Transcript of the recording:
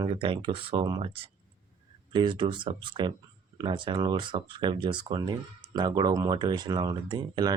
Thank you so much. Please do subscribe. నా channel కూడా subscribe చేసుకోండి. నాకు కూడా ఒక మోటివేషన్లా ఉంటుంది. ఇలాంటి.